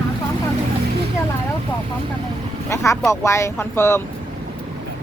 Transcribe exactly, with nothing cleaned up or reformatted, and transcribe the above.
พร้อมกันเลยค่ะพี่แค่ไลน์แล้วบอกพร้อมกันเลย นะครับ บอกไว confirm.